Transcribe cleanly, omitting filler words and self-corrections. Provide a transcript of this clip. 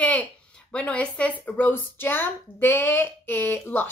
Bueno, este es Rose Jam de Lush.